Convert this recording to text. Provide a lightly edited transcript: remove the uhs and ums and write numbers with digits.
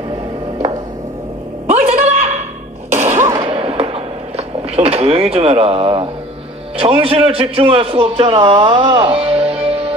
뭘 쳐다봐! 좀 조용히 좀 해라. 정신을 집중할 수가 없잖아.